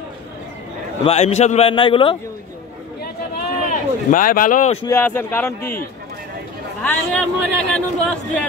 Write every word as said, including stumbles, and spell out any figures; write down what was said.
ভাই মিশাদুল ভাইয়ের না এগুলো? ভাই ভালো শুয়ে আছেন, কারণ কি? ভাই মরে গেল, লস।